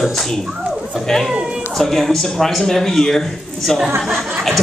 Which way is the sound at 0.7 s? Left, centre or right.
Centre.